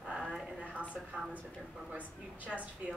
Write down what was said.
in the House of Commons with their voice. You just feel